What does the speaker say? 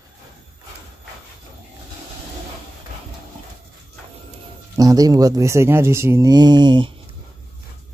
Nanti buat WC-nya di sini.